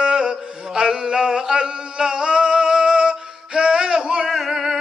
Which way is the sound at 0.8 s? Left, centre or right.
Right.